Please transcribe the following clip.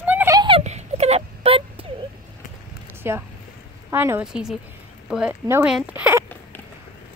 One hand! Look at that butt. Yeah, I know it's easy, but no hand.